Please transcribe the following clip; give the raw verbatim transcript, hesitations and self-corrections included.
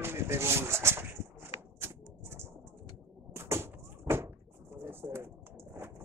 Me pegó un... Puede ser.